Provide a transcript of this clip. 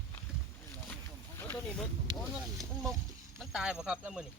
โอ้ตัวนี้บ่โอ้มันตายบ่ครับน้ำมือนี่